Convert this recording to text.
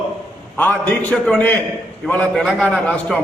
ఆ దీక్షతోనే ఇవాళ తెలంగాణ రాష్ట్రం.